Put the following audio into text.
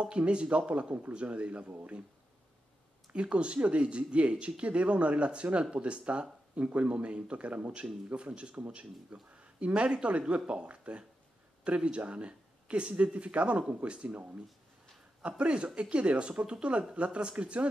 Pochi mesi dopo la conclusione dei lavori. Il Consiglio dei Dieci chiedeva una relazione al podestà in quel momento, che era Mocenigo, Francesco Mocenigo, in merito alle due porte trevigiane che si identificavano con questi nomi. Ha preso e chiedeva soprattutto la trascrizione.